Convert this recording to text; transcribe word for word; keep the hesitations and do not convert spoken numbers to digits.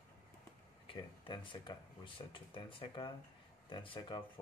Okay, ten second. We set to ten second. ten second.